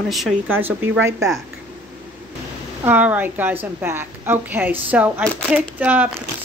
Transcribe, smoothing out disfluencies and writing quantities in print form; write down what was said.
Want to show you guys. I'll be right back. All right, guys, I'm back. Okay, so I picked up